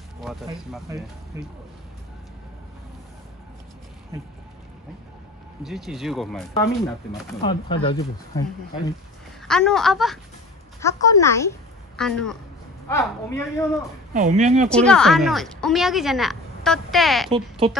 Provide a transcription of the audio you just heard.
お渡ししますね。はい。はい。 11時15分まで。紙になってますので。あ、はい、大丈夫です。はい。はい。 Ano, apa? 箱ない？あ、お土産用の。あ、お土産はこれですよね。違う、お土産じゃない。取って。取って。